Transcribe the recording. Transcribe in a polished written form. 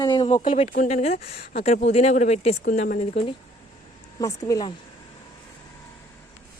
నేను మొక్కలు పెట్టుకుంటాను కదా, అక్కడ పుదీనా కూడా పెట్టేసుకుందాం అనేది. ఇదిగోండి మస్క్ మిలాన్.